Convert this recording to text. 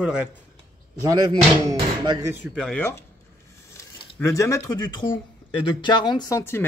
Collerette. J'enlève ma grille supérieure. Le diamètre du trou est de 40 cm.